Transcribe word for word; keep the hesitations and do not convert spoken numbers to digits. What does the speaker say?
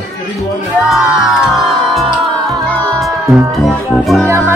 Punya.